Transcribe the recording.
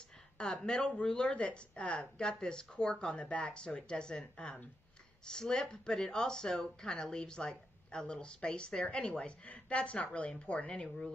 Metal ruler that's got this cork on the back so it doesn't slip, but it also kind of leaves like a little space there. Anyways, that's not really important. Any ruler.